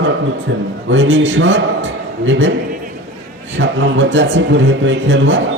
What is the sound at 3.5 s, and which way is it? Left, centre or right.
Speech, right.